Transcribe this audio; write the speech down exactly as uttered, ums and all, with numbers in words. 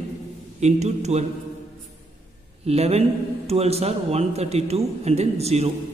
Into twelve. eleven twelves are one thirty-two and then zero.